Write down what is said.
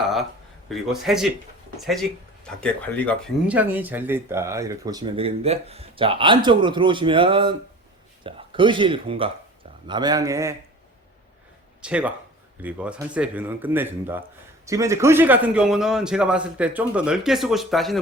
그리고 새집답게 관리가 굉장히 잘 돼 있다. 이렇게 보시면 되겠는데, 자, 안쪽으로 들어오시면 자, 거실 공간, 자, 남향의 채광, 그리고 산세 view는 끝내준다. 지금 이제 거실 같은 경우는 제가 봤을 때 좀 더 넓게 쓰고 싶다 하시는